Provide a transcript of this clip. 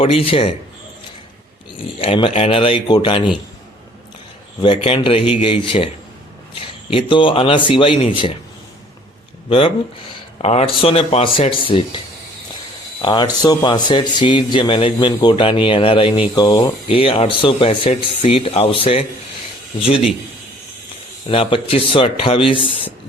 પડી છે એમ NRI કોટાની vacant રહી ગઈ છે, એ તો આના સિવાયની છે, બરાબર? 865 સીટ, 865 સીટ જે મેનેજમેન્ટ કોટાની એનઆરઆઈની કહો, એ 865 સીટ આવશે જુદી અને આ 2528.